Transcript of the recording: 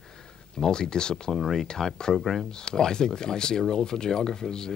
multidisciplinary type programs? Oh, I think I see a role for geographers.